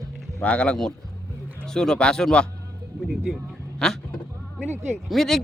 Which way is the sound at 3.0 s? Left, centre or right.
Centre.